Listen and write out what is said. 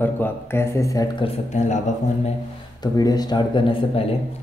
को आप कैसे सेट कर सकते हैं लावा फ़ोन में। तो वीडियो स्टार्ट करने से पहले।